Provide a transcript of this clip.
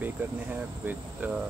पे करने हैं विद।